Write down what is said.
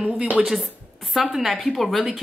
Movie, which is something that people really